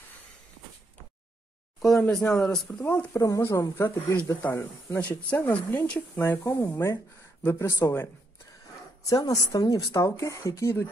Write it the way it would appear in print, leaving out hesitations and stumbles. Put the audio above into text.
Коли ми зняли розпредвал, тепер можу вам показати більш детально. Значить, це у нас блінчик, на якому ми випресовуємо. Це у нас вставні вставки, які йдуть.